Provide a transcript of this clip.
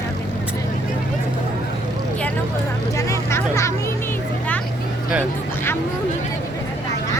কেন বললাম জানেন? না হলে আমি নিয়ে যেতাম, কিন্তু আম্মু নিতে দিবে না তাই।